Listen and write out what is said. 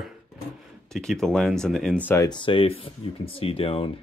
To keep the lens and the inside safe, you can see down.